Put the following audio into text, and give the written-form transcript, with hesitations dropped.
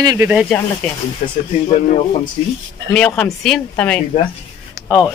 البيبيهات دي عامله كام؟ الفساتين ده 150. 150 تمام. في ده.